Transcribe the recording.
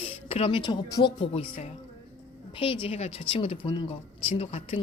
그러면 저거 부엌 보고 있어요. 페이지 해가 저 친구들 보는 거 진도 같은.